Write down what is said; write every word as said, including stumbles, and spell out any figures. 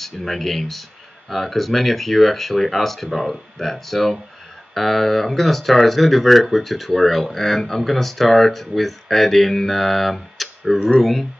In my games, because uh, many of you actually asked about that. So uh, I'm gonna start, it's gonna be a very quick tutorial, and I'm gonna start with adding uh, a room.